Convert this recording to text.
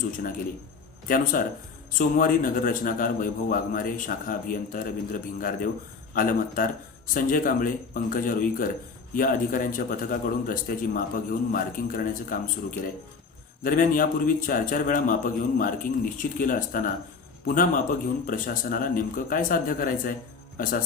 सूचना केली. त्यानुसार सोमवारी नगररचनाकार वैभव वाघमारे, शाखा अभियंता रवींद्र भिंगारदेव, आलम अत्तार, संजय कांबळे, पंकजा रुईकर या अधिकाऱ्यांच्या पथकाकडून रस्त्याची मापं घेऊन मार्किंग करण्याचं काम सुरू केलंय. दरम्यान यापूर्वी चार चार वेळा मापं घेऊन मार्किंग निश्चित केलं असताना पुन्हा मापं घेऊन प्रशासनाला नेमकं काय साध्य करायचं आहे, असा